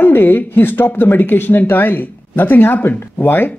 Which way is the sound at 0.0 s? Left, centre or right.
Left.